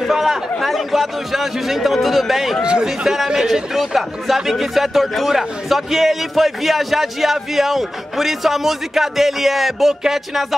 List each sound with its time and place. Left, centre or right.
0.1 s speech: centre
2.6 s speech: centre
3.7 s speech: centre